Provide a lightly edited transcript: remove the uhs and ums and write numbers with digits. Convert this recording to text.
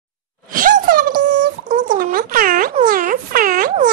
Hi celebrities, இன்னைக்கு நம்ம கா ஞா சா.